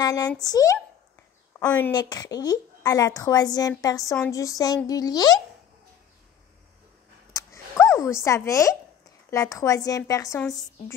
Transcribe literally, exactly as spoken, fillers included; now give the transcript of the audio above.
À l'intime, on écrit à la troisième personne du singulier. Comme vous savez, la troisième personne du